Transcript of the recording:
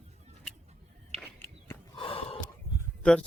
तर.